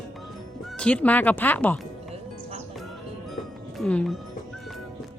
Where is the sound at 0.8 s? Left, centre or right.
Centre.